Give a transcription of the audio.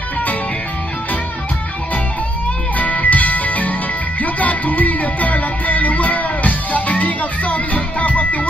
You got to wheel your girl and tell the world that the king of song is on top of the world.